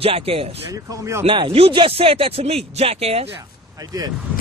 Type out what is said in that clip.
Jackass. Yeah, you're calling me out. Nah, you just said that to me, jackass. Yeah, I did.